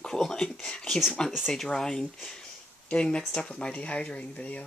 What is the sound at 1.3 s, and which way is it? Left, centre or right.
Speech, centre.